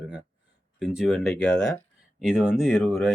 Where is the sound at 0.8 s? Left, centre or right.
Centre.